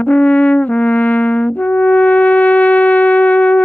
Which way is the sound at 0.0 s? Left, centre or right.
Left.